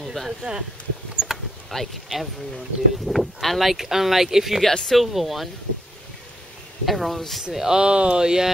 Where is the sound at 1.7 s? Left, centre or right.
Centre.